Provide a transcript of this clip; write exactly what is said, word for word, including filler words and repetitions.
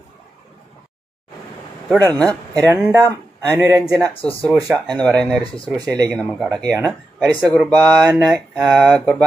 തുടർന്ന് രണ്ടാം അനുരഞ്ജന ശുശ്രൂഷ എന്ന് പറയുന്ന ഒരു ശുശ്രൂഷയിലേക്ക് നമ്മൾ കടക്കുകയാണ്. പരിശുദ്ധ കുർബാന കുർബാന.